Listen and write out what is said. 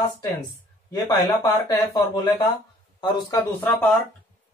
Tense. ये पहला part है फॉर्मूले का और उसका दूसरा पार्ट।